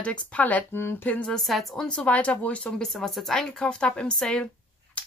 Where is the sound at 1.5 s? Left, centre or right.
Centre.